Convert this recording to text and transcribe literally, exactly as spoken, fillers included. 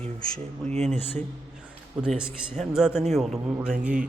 Gibi bir şey. Bu yenisi, bu da eskisi. Hem zaten iyi oldu. Bu rengi.